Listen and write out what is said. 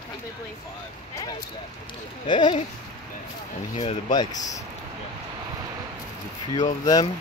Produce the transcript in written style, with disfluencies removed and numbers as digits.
Hey! And here are the bikes. There's a few of them.